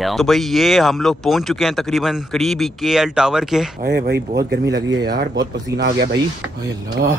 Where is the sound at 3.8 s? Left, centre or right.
Right.